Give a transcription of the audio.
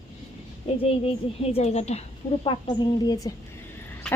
এই যে এই যে এই যে এই জায়গাটা পুরো পাটটা ভেঙে দিয়েছে।